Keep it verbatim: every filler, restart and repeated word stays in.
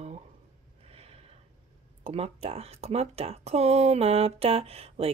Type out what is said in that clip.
고맙다, 고맙다, 고맙다. Like.